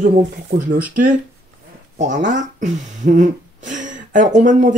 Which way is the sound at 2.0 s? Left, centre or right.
Right.